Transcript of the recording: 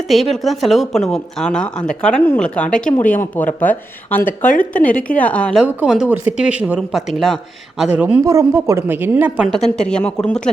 தேவைகளுக்கு தான் செலவு பண்ணுவோம். ஆனால் அந்த கடன் உங்களுக்கு அடைக்க முடியாமல் போகிறப்ப அந்த கழுத்தை நெருக்கிற அளவுக்கு வந்து ஒரு சுச்சுவேஷன் வரும் பார்த்தீங்களா? அது ரொம்ப ரொம்ப கொடுமை. என்ன பண்ணுறதுன்னு தெரியாமல் குடும்பத்தில்.